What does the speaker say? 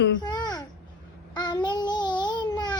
ಹಾ, ಆಮೇಲೆ.